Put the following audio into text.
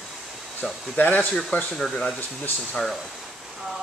So, did that answer your question, or did I just miss entirely?